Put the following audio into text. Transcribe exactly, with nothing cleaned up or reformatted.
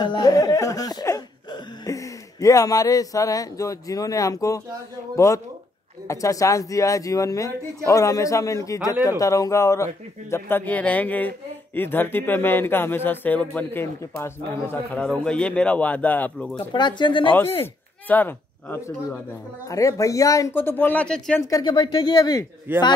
ये हमारे सर हैं जो जिन्होंने हमको बहुत अच्छा चांस दिया है जीवन में, और हमेशा मैं इनकी इज्जत करता रहूंगा और जब तक ये रहेंगे इस धरती पे मैं इनका हमेशा सेवक बन के इनके पास में हमेशा खड़ा रहूंगा। ये मेरा वादा है आप लोगों से। कपड़ा चेंज नहीं और की? सर आपसे भी वादा है। अरे भैया इनको तो बोलना चाहिए चेंज करके बैठेगी अभी। ये।